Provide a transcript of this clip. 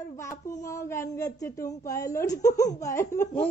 বাপু মাও গান গাচ্ছে, টুম্পা এলো টুম্পা এলো।